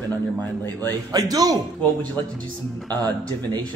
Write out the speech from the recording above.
Been on your mind lately? I do! Well, would you like to do some divination?